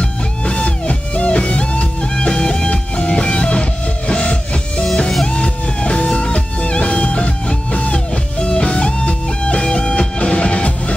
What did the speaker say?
(no speech)